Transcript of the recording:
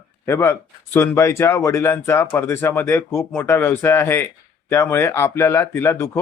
हे बघ, सोनबाईच्या वडिलांचा परदेशामध्ये खूप मोठा व्यवसाय आहे, त्यामुळे आपल्याला तिला दुखवू.